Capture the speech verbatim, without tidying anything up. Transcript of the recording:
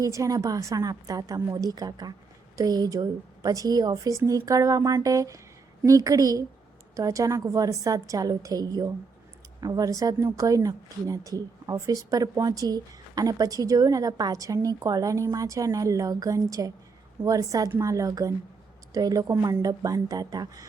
છે ને ભાષણ આપતા હતા મોદી કાકા, તો એ જોયું. પછી ઓફિસ નીકળવા માટે નીકળી તો અચાનક વરસાદ ચાલુ થઈ ગયો. વરસાદનું કંઈ નક્કી નથી. ઓફિસ પર પહોંચી અને પછી જોયું ને તો પાછળની કોલોનીમાં છે ને લગ્ન છે, વરસાદમાં લગ્ન, તો એ લોકો મંડપ બાંધતા હતા.